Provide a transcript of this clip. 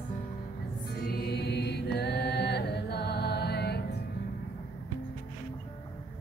And see the light.